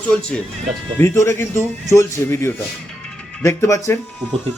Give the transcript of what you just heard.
চলছে, ভিতরে কিন্তু চলছে ভিডিওটা, দেখতে পাচ্ছেন। উপর থেকে।